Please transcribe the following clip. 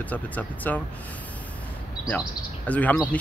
Pizza, Pizza, Pizza. Ja, also wir haben noch nicht